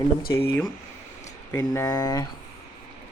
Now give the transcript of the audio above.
വീണ്ടും ചെയ്യും. പിന്നെ.